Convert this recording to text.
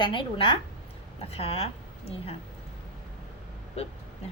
งให้ดูนะ นะคะ นี่ค่ะ ปึ๊บนะ